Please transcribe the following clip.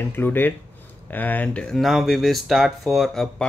Included. And now we will start for a part.